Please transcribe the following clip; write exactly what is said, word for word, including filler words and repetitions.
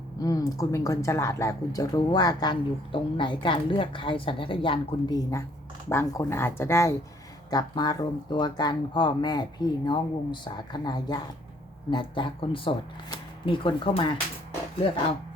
อืม คุณเป็นคนฉลาดแหละ คุณจะรู้ว่าการอยู่ตรงไหนการเลือกใครสัญชาตญาณคุณดีนะ บางคนอาจจะได้กลับมารวมตัวกันพ่อแม่พี่น้องวงศาคณาญาตินะจ๊ะคนโสด มีคนเข้ามาเลือกเอา